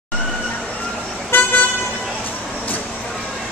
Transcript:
(no speech)